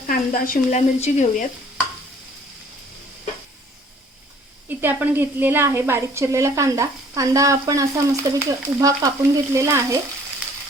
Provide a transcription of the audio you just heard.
कांदा, शिमला मिरची घेऊयात. इथे आपण घेतलेला आहे बारीक चिरलेला कांदा. कांदा आपण असा मस्तपैकी उभा कापून घेतलेला आहे.